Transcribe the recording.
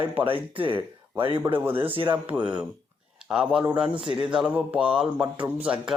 படைத்து வழிபடுவது சிறப்பு. அவளுடன் சிறிதளவு பால் மற்றும் சர்க்கரை.